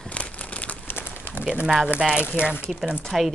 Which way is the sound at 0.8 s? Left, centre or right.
Left.